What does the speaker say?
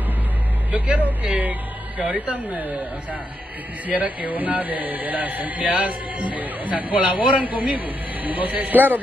Yo quiero que ahorita o sea, que quisiera que una de las empleadas, o sea, colaboran conmigo. No sé si... Claro.